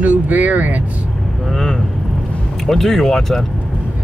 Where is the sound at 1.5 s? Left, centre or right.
Centre.